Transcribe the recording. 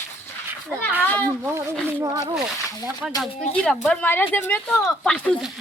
મારો મારો. અલ્યા, પણ રમતુજી, રબર માર્યા છે મેં તો. પાછું.